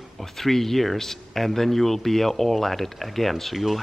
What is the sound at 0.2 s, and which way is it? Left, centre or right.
A man's voice, centre.